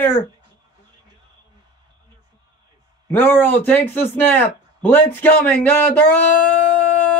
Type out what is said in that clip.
Milroe takes the snap. Blitz coming. The throw.